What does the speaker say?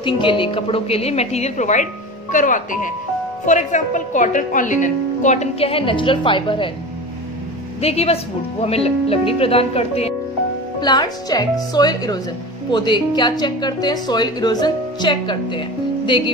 के लिए, कपड़ों के लिए मटेरियल प्रोवाइड करवाते हैं। For example cotton और लिनन। कॉटन क्या है? नेचुरल फाइबर है। They give us wood, वो हमें लकड़ी प्रदान करते हैं। Plants check soil erosion, पौधे क्या चेक करते हैं? Soil erosion check करते हैं। They give